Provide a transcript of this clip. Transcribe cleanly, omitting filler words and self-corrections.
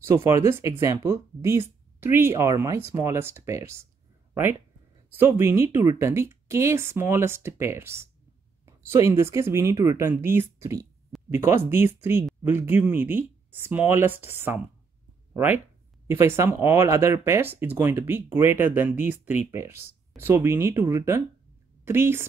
So for this example, these three are my smallest pairs, right? So we need to return the k smallest pairs. So in this case, we need to return these three because these three will give me the smallest sum, right? If I sum all other pairs, it's going to be greater than these three pairs. So we need to return three